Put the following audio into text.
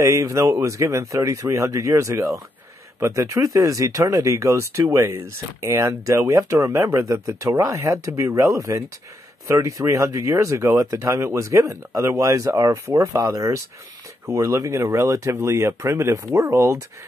Even though it was given 3,300 years ago. But the truth is, eternity goes two ways, and we have to remember that the Torah had to be relevant 3,300 years ago at the time it was given. Otherwise, our forefathers, who were living in a relatively primitive world,